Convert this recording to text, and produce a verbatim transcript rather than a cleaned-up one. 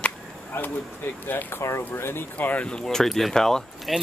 I would take that car over any car in the world Trade the today. Impala?